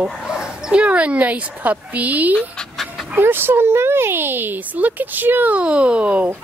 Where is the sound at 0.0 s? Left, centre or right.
Centre.